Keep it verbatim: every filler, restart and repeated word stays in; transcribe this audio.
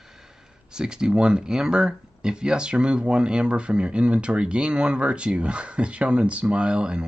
sixty-one amber. If yes, remove one amber from your inventory, gain one virtue. The children smile and